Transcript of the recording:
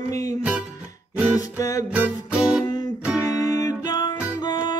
Me instead of concrete jungle.